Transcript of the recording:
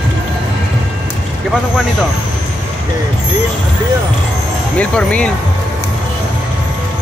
¿Qué pasó, Juanito? Sí, 1000 por 1000.